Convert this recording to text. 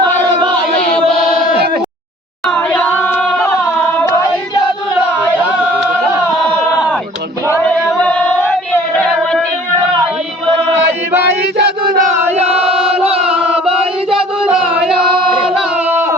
बाईच्या दुधायाला, बाईच्या दुधायाला.